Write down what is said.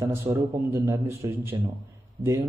తన స్వరూపమందు నరుని సృజించెను. దేవుని.